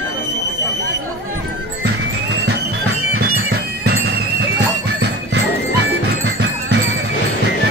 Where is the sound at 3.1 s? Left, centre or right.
Right.